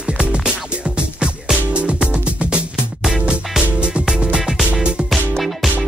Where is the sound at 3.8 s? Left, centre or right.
Right.